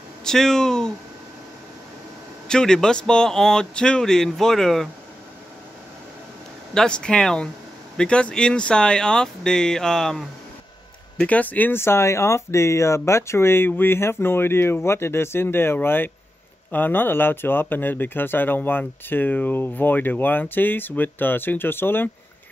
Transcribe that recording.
To the busbar or to the inverter. That's count, because inside of the battery we have no idea what it is in there, right? I'm not allowed to open it because I don't want to void the warranties with Signature Solar.